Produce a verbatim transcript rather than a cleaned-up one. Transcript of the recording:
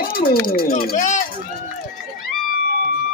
Oro.